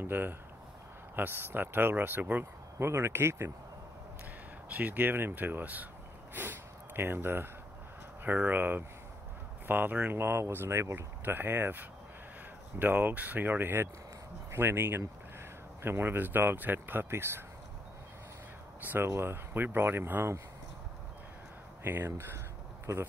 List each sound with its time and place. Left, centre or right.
0.0 s speech: right
2.8 s speech: right
4.6 s speech: right
18.8 s speech: right
21.8 s speech: right